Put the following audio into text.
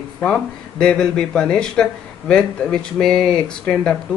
Form, they will be punished with which may extend up to